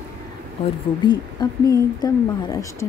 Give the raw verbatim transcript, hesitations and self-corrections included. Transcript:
और वो भी अपने एकदम महाराष्ट्र।